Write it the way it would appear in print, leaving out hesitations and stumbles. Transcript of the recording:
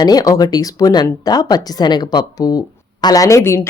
అలానే 1 tea spoon అంతా పచ్చిశనగపప్పు, అలానే దీంట్లో.